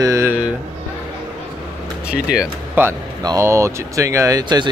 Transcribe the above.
是7点半，然后这次。